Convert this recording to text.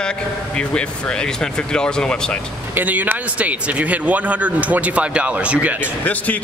If you spend $50 on the website. In the United States, if you hit $125, you get this tea.